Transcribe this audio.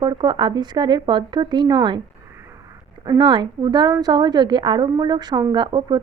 সম্পর্ক আবিষ্কারের পদ্ধতি নয়। 9, উদাহরণ সহযোগে আরোপমূলক সংজ্ঞা ও।